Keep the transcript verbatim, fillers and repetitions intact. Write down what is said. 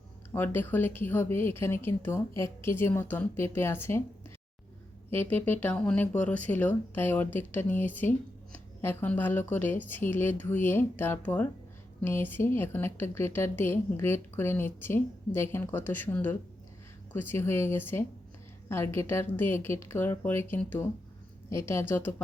অর্ধেক হলে কি হবে, এখানে কিন্তু এক কেজির মতন পেঁপে আছে। এই পেঁপেটা অনেক বড় ছিল, তাই অর্ধেকটা নিয়েছি। এখন ভালো করে ছিলে ধুয়ে তারপর নিয়েছি। এখন একটা গ্রেটার দিয়ে গ্রেট করে নিচ্ছি। দেখেন কত সুন্দর কুচি হয়ে গেছে। আর গ্রেটার দিয়ে গ্রেট করার পরে কিন্তু এটা যত